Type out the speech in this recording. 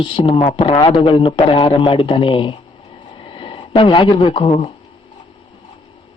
ನಮ್ಮ ಅಪರಾಧಗಳನ್ನು ಪರಿಹಾರ ಮಾಡಿದ್ದಾನೆ. ನಾವು ಹೇಗಿರ್ಬೇಕು?